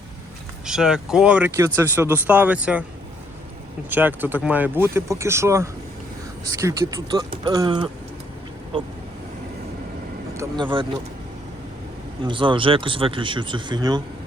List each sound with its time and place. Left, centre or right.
0.6 s speech: centre
3.8 s speech: centre
10.3 s speech: centre
12.2 s speech: centre